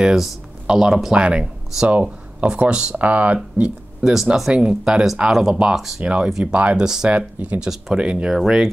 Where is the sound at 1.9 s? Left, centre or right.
Right.